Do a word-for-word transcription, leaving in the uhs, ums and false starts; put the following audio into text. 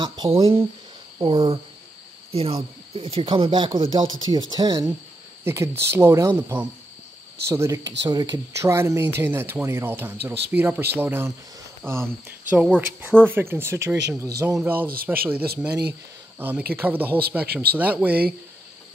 Pulling, or, you know, if you're coming back with a delta T of ten, it could slow down the pump so that it, so that it could try to maintain that twenty at all times. It'll speed up or slow down. Um, so it works perfect in situations with zone valves, especially this many. Um, it could cover the whole spectrum. So that way,